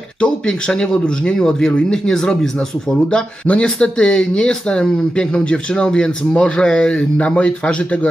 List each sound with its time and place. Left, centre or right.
0.2 s speech: centre